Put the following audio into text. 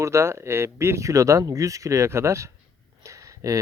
Burada 1 kilodan 100 kiloya kadar.